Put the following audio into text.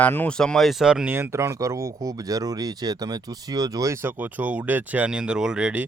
આનું સમયસર નિયંત્રણ કરવું ખૂબ જરૂરી છે. તમે ચૂસીઓ જોઈ શકો છો, ઉડે જ છે આની અંદર ઓલરેડી.